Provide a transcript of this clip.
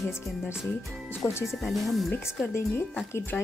है इसके अंदर से, उसको अच्छे से पहले हम मिक्स कर देंगे ताकि ड्राई।